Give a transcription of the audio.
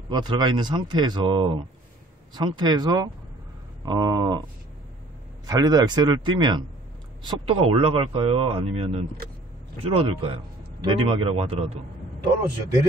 들어가 있는 상태에서 달리다 엑셀을 띄면 속도가 올라갈까요? 아니면은 줄어들까요? 내리막이라고 하더라도. 떨어지죠.